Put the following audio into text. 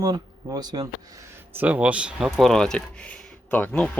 Ось він. Це ваш апаратик. Так, ну.